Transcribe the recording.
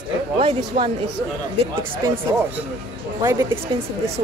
Why this one is bit expensive? Why bit expensive this